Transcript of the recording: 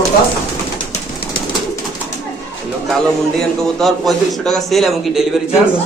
হলো কালো মুন্ডিয়ান কবুতর, 3500 টাকা সেল এবং কি ডেলিভারি চার্জ।